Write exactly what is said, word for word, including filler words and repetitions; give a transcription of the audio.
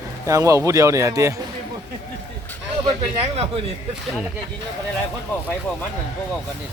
ย่างเว้าผู้เดียวเนี่ยติ เออมันเป็นหยังเรานี่ จริงๆแล้วก็หลายๆคนบอกไปบอกมันเหมือนพวกบอกกันนี่